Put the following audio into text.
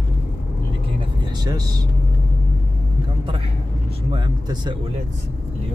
اللي كاينه في إحشاش. كنطرح مجموعة من التساؤلات اليوم.